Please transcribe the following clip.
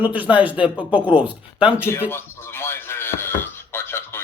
Ну ти ж знаєш, де Покровськ. Там Я вас майже з початку.